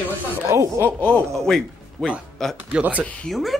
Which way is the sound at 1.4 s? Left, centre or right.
Centre.